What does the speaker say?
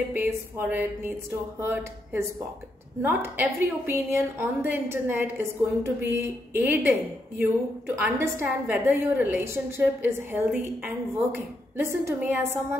Pays for it needs to hurt his pocket. Not every opinion on the internet is going to be aiding you to understand whether your relationship is healthy and working. Listen to me as someone